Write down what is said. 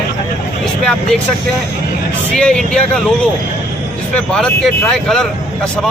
इसमें आप देख सकते हैं सीए इंडिया का लोगो, जिसमें भारत के ट्राई कलर का।